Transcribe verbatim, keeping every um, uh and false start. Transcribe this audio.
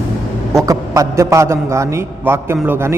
ఒక పద్యపాదం కానీ వాక్యంలో కానీ.